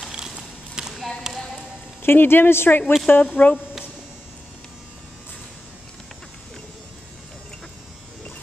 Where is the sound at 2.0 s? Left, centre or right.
Left.